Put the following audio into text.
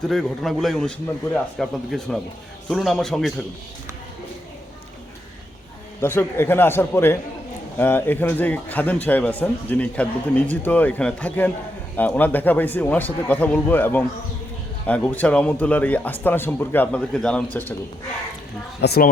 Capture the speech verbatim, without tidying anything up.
ভিতরে ঘটনাগুলাই অনুসন্ধান করে আজকে আপনাদেরকে শোনাবো। চলুন আমার সঙ্গেই থাকুন। দর্শক, এখানে আসার পরে এখানে যে খাদেম সাহেব আছেন, যিনি খ্যাতমতে নিয়োজিত এখানে থাকেন, ওনার দেখা পাইছি, ওনার সাথে কথা বলবো এবং গফুর শাহ রহমতুল্লাহর এই আস্তানা সম্পর্কে আপনাদেরকে জানানোর চেষ্টা করবো। আসসালামু।